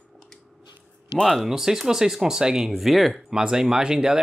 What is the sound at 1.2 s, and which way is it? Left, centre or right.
Speech, centre.